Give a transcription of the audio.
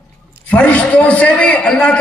फरिश्तों से भी अल्लाह।